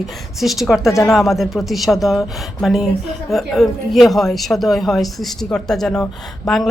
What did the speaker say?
সৃষ্টিকর্তা যেন আমাদের প্রতি সদয় মানে ইয়ে হয়, সদয় হয়, সৃষ্টিকর্তা যেন বাংলা।